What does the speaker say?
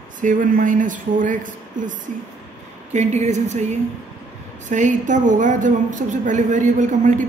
7 minus 4x plus c। क्या integration सही है? सही तब होगा जब हम सबसे पहले वेरिएबल का मल्टी।